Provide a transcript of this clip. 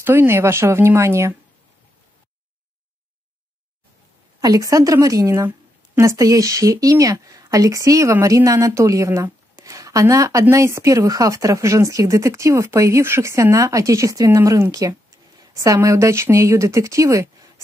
Достойные вашего внимания. Александра Маринина. Настоящее имя Алексеева Марина Анатольевна. Она одна из первых авторов женских детективов, появившихся на отечественном рынке. Самые удачные ее детективы.